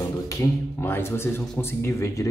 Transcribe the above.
Aqui, mas vocês vão conseguir ver direitinho.